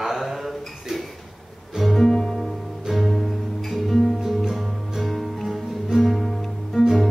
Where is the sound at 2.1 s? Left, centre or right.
Left.